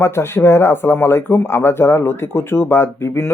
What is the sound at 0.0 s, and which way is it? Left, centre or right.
Speech, left.